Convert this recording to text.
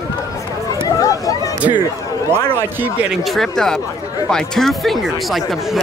Dude, why do I keep getting tripped up by two fingers? Like the